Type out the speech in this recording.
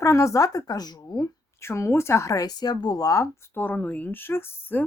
Про назад і кажу, чомусь агресія була в сторону інших з